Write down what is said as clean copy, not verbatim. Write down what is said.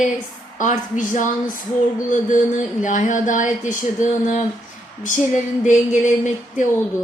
Artık vicdanını sorguladığını, ilahi adalet yaşadığını, bir şeylerin dengelemekte olduğunu.